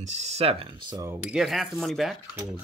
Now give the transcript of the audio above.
7. So we get half the money back. We'll